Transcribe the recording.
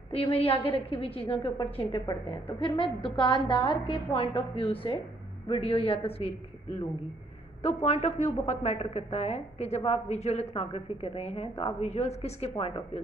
तो ये मेरी आगे रखी हुई चीज़ों के ऊपर छींटे पड़ते हैं, तो फिर मैं दुकानदार के point of view से वीडियो या तस्वीर लूँगी। तो point of view बहुत मैटर करता है कि जब आप विजुअल एथनोग्राफी कर रहे हैं तो आप विजुअल्स किसके point of view.